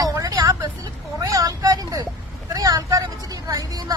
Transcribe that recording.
Already ആ ബസ്സിൽ കുറെ ആൾക്കാരുണ്ട്. ഇത്രയും ആൾക്കാരെ വെച്ചിട്ട് ഈ ഡ്രൈവ് ചെയ്യുന്ന.